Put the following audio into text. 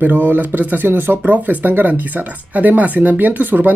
pero las prestaciones off-road están garantizadas. Además, en ambientes urbanos